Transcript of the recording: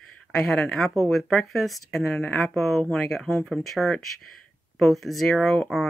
I had an apple with breakfast and then an apple when I got home from church, both zero on.